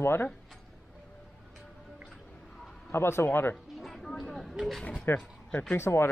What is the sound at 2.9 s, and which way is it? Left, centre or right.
Speech, left.